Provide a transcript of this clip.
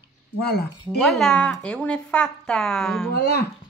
Voilà. Voilà, e una è fatta. E voilà.